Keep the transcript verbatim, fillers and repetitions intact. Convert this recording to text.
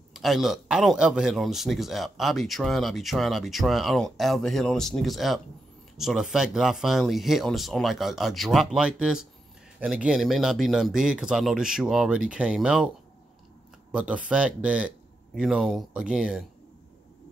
Hey, look, I don't ever hit on the sneakers app. I be trying, I be trying, I be trying. I don't ever hit on the sneakers app. So the fact that I finally hit on this, on like a, a drop like this, and again, it may not be nothing big because I know this shoe already came out. But the fact that, you know, again,